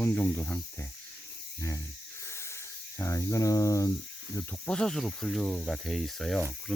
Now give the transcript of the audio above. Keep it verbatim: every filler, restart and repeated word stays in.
정도 상태. 예. 자, 이거는 독버섯으로 분류가 되어 있어요.